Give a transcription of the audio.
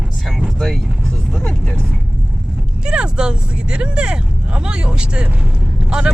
Sen burada hızlı mı gidersin? Biraz daha hızlı giderim de ama yok işte.